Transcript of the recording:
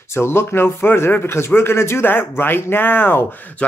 So look no further because we're going to do that right now. So